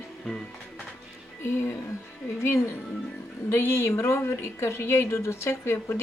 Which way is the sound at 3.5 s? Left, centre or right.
Left.